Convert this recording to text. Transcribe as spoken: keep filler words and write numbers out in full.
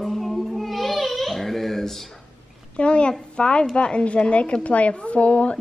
There it is. They only have five buttons and they could play a full